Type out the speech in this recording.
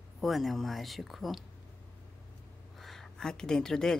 O anel mágico. Aqui dentro dele.